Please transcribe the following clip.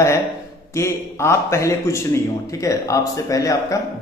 है कि आप पहले कुछ नहीं हो, ठीक है, आपसे पहले आपका।